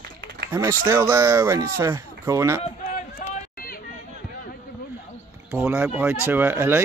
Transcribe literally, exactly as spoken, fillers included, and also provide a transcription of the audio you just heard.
Emma still though, and it's a corner. Ball out wide to uh, Ellie.